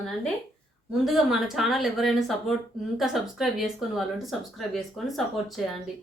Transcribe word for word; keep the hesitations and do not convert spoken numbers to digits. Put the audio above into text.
అండి. ముందుగా మన ఛానల్ ఎవరైనా సపోర్ట్ ఇంకా సబ్స్క్రైబ్ చేసుకుని వాళ్ళు ఉంటే సబ్స్క్రైబ్ చేసుకొని సపోర్ట్ చేయండి.